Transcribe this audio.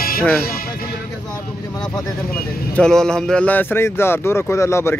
हाँ। यहाँ पैसे मिलेंगे 1000 तो मुझे मुनाफा दे देंगे, मैं दे दूंगा। चलो अल्हम्दुलिल्लाह, इस तरह ही 1000 दो रखो तो अल्लाह बरकत।